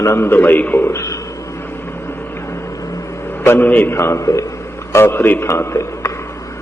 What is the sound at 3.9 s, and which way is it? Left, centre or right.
Speech, left.